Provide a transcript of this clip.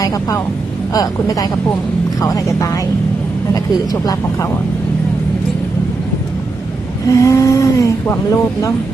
ายครับเพ่า เออคุณไม่ตายครับผมเขาน่ะจะตายนั่นแหละคือโชคลาภของเขาอ่ะ เฮ้ยความโลภเนาะ